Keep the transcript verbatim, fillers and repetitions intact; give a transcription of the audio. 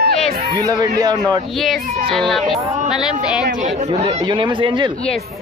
Yes. You love India or not? Yes, I love it. My name's Angel. Your, your name is Angel? Yes.